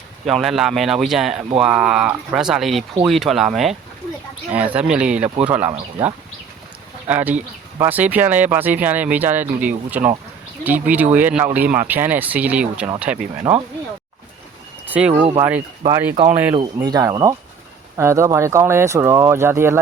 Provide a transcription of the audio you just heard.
ပြောင်လက်လာမယ်နောက်ပြီးကျရင်ဟိုဟာရက်စာလေးတွေဖိုးကြီးထွက်လာမယ်အဲဇက်မြစ်လေးတွေလည်းဖိုးထွက်လာမယ်ပေါ့ဗျာ။အဲဒီဘာဆေးဖြန်းလဲဘာဆေးဖြန်းလဲမေးကြတဲ့လူတွေကိုကျွန်တော်ဒီဗီဒီယိုရဲ့နောက်လေးမှာဖြန်းတဲ့ဆေးလေးကိုကျွန်တော်ထည့်ပေးမယ်နော်ဆေးကိုဘာတွေဘာတွေကောင်းလဲလို့မေးကြတယ်ပေါ့နော်အဲတော့ဘာတွေကောင်းလဲဆိုတော့ရာသီအလိုက်။